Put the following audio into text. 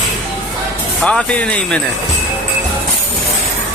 Aferin Eymen'e.